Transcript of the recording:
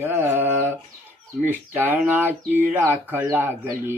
मिष्टान्नाची राख लागली.